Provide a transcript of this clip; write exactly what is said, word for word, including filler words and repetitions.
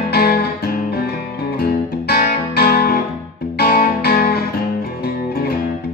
(no speech)